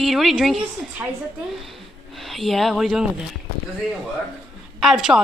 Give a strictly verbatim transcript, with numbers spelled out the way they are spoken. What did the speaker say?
What are you drinking? Is this a taser thing? Yeah, what are you doing with it? Does it even work? Out of charge.